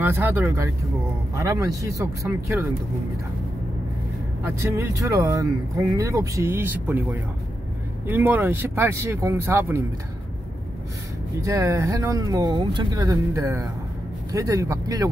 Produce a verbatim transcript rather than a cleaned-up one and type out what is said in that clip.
영하 사 도를 가리키고 바람은 시속 삼 킬로미터 정도 붑니다. 아침 일출은 공일곱 시 이십 분이고요. 일몰은 십팔 시 공사 분입니다. 이제 해는 뭐 엄청 길어졌는데 계절이 바뀌려고.